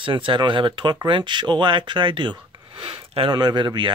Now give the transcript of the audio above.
Since I don't have a torque wrench, oh, well, actually I do. I don't know if it'll be